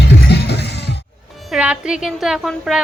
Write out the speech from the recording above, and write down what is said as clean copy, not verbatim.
রাত্রি কিন্তু এখন প্রায়